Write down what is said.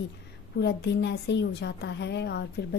पूरा दिन ऐसे ही हो जाता है। और फिर।